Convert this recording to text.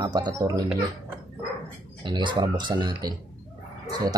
Apat na tornilyo. Ayan guys, para buksan natin. So,